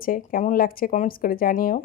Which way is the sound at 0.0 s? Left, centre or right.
Left.